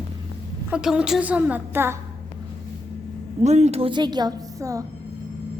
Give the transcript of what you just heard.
경춘선 맞다. 문 도색이 없어.